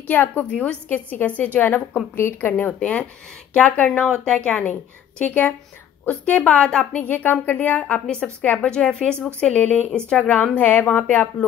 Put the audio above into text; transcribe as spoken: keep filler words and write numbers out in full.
कि आपको व्यूज़ कैसे कैसे जो है ना वो कंप्लीट करने होते हैं, क्या करना होता है क्या नहीं, ठीक है। उसके बाद आपने ये काम कर लिया, आपने सब्सक्राइबर जो है फेसबुक से ले लें, इंस्टाग्राम है वहाँ पे आप।